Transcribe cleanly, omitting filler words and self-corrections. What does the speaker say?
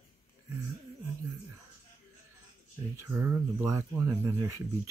There's her, the black one, and then there should be